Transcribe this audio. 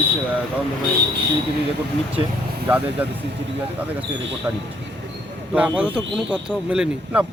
তদন্ত করে CCTV record নিচ্ছে, যাদের যাদের সিসিটিভি আছে তাদের কাছ থেকে রেকর্ডটা নিচ্ছে। না, আপাতত কোনো তথ্য মেলেনি। না।